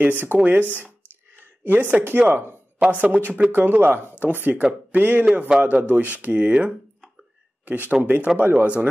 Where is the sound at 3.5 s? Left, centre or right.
Right.